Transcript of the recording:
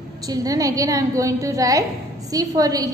Children, again I am going to write. See, for